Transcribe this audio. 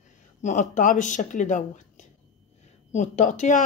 مقطعاه بالشكل دوت، والتقطيع.